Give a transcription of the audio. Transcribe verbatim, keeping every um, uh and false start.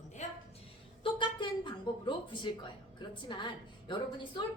건데요. 똑같은 방법으로 부실 거예요. 그렇지만 여러분이 솔